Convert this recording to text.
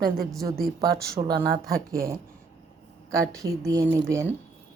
আপনাদের যদি পাটশোলা না থাকে কাঠি দিয়ে নেবেন।